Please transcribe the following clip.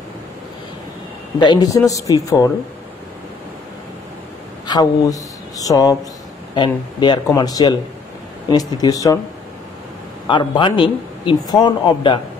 The indigenous people house, shops and their commercial institution are burning in front of the